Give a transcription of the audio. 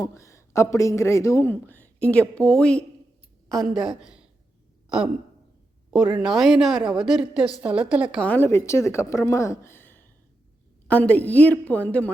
அப்படிங்கிற இதுவும் இங்கே போய் அந்த ஒரு நாயனார் அவதரித்த ஸ்தலத்தில் காலை வச்சதுக்கப்புறமா அந்த ஈர்ப்பு வந்து.